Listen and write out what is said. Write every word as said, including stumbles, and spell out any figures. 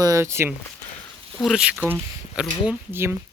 Цим курочкам рву їм.